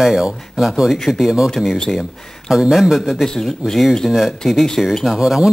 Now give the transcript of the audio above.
And I thought it should be a motor museum. I remembered that this was used in a TV series, and I thought, I wonder